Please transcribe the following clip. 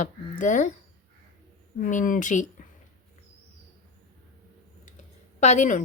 சப்தமின்றி. 11.